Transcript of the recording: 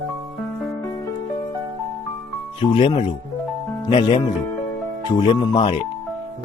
လူလဲမလိုနတ်လဲမလိုဂျိုလဲမမတဲ့။